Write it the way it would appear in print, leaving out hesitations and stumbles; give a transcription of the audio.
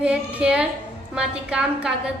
भेट, खेळ, मातीकाम, कागद.